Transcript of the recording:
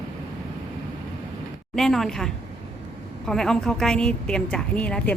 แน่นอนค่ะ พอแม่อ้อมเข้าใกล้นี่เตรียมจะนี่แล้วเตรียม